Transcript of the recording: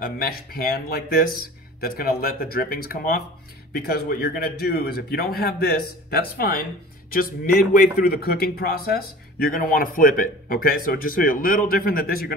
A mesh pan like this that's gonna let the drippings come off, because what you're gonna do is if you don't have this, that's fine. Just midway through the cooking process, you're gonna wanna flip it, okay? So just so you're a little different than this, you're gonna